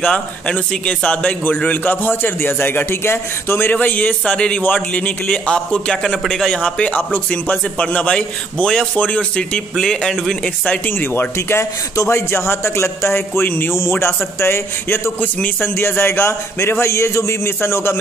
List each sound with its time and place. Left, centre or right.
0.0 s a man's voice: centre
9.8 s speech: centre
10.9 s a man's voice: left